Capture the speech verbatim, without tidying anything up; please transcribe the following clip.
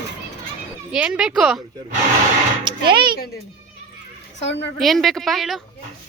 ಏನ್ ಬೇಕು? ಏಯ್, ಏನ್ ಬೇಕಪ್ಪ ಹೇಳು.